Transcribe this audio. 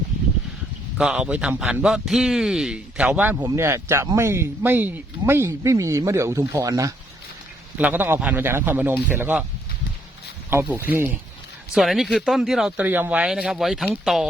ก็เอาไปทำพันธุ์เพราะที่แถวบ้านผมเนี่ยจะไม่มีมะเดื่ออุทุมพรนะ เราก็ต้องเอาพันธุ์มาจากนครพนมเสร็จแล้วก็ เอามาปลูกที่นี่ ส่วนอันนี้คือต้นที่เราเตรียมไว้นะครับ ไว้ทั้งตอ